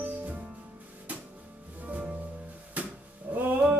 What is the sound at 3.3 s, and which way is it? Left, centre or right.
Music, right.